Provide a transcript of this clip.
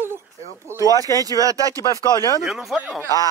Eu pulei. Tu acha que a gente veio até aqui pra ficar olhando? Eu não vou não. Ah.